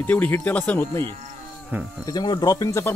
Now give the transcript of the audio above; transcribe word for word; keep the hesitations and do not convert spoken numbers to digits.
तेवढी हीट त्याला सहन होत नाहीये. त्याच्यामुळे ड्रॉपिंगचं.